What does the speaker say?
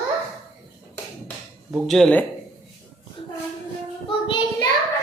Book చేయలే.